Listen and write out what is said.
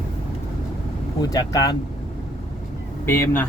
ผู้จัดการ เปรมนะ